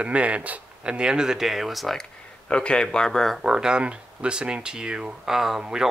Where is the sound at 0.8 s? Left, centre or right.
Right; by 1.9 s centre.